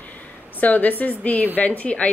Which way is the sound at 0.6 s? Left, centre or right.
Left.